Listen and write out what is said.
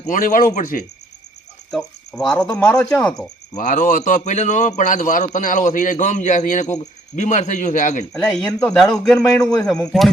પોણી વાળવું પડશે. તો વારો તો મારો ક્યાં હતો? વારો હતો પેલાનો, પણ આજ વારો તને આલવો છે. એ ગામ જ્યાં છે, એને કોઈક બીમાર થઈ ગયો છે આગળ. એટલે એને તો દાડો ઉગેન મહિનું હોય છે, હું પાણી.